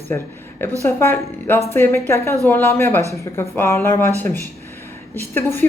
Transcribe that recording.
Bu sefer hasta yemek yerken zorlanmaya başlamış. Hafif ağrılar başlamış. İşte bu.